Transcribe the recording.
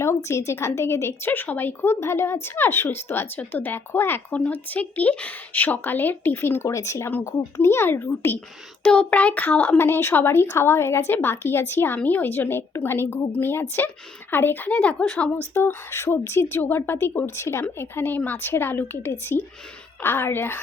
যে যেখান থেকে দেখছো সবাই খুব ভালো আছো আর সুস্থ আছো। তো দেখো এখন হচ্ছে কি সকালের টিফিন করেছিলাম ঘুগনি আর রুটি। তো প্রায় খাওয়া মানে সবারই খাওয়া হয়ে গেছে, বাকি আছি আমি, ওই জন্য একটুখানি ঘুগনি আছে। আর এখানে দেখো সমস্ত সবজির জোগাড়পাতি করছিলাম। এখানে মাছের আলু কেটেছি আর।